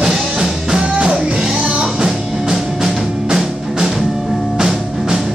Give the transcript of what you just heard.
Oh yeah.